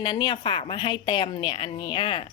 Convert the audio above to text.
นั้นเนี่ยฝากมาให้แตมเนี่ยอันเนี้ย